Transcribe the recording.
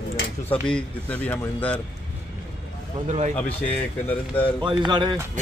सभी जितने भी हैं, महेंद्र भाई, अभिषेक, नरेंद्र भाई साढ़े।